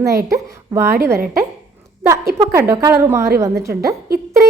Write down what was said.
നന്നായിട്ട് വാടി വരട്ടെ. ഇപ്പോൾ കണ്ടോ, കളറ് മാറി വന്നിട്ടുണ്ട്. ഇത്രയും.